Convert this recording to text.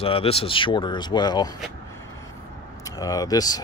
This is shorter as well. This